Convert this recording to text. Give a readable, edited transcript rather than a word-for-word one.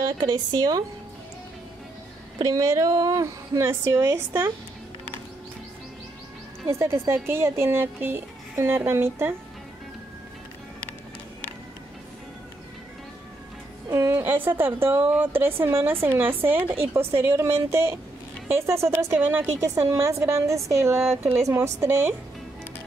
Creció. Primero nació esta. Esta que está aquí ya tiene aquí una ramita. Esta tardó 3 semanas en nacer y posteriormente estas otras que ven aquí que están más grandes que la que les mostré.